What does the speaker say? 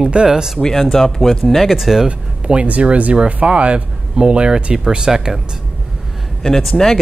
This, we end up with negative 0.005 molarity per second. And it's negative.